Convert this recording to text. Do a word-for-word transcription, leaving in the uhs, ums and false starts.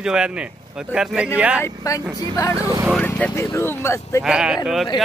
जो यार ने उत्कर्ष ने किया। पंछी बाड़ू उड़ते फिरू मस्त। हाँ, तो।